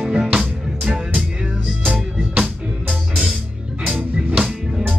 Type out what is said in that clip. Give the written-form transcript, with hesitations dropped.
Everybody else just.